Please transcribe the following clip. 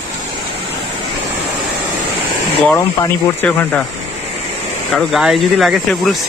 গরম পানি পড়ছে ওখানটা, কারো গায়ে যদি লাগে সে পুরো।